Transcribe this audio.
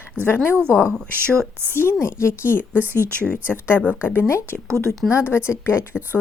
Зверни увагу, що ціни, які висвічуються в тебе в кабінеті, будуть на 25%